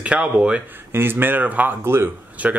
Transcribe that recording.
Cowboy, and he's made out of hot glue. Check it